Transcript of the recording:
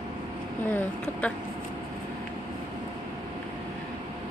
응, 컸다.